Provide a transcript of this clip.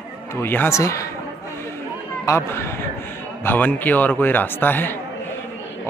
तो यहाँ से अब भवन की ओर कोई रास्ता है।